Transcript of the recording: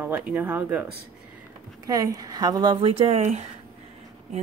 I'll let you know how it goes. Okay, have a lovely day.